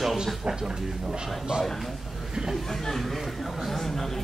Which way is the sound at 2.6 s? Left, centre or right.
Centre.